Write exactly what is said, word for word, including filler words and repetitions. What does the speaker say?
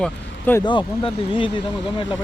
તોય દસ પંદરથી વીસ દી તમે ગમે એટલા.